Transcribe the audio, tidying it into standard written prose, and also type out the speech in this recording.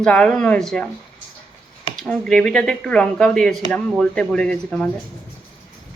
দারুণ হয়েছে। গ্রেভিটাতে একটু লঙ্কাও দিয়েছিলাম, বলতে ভুলে গেছি তোমাদের।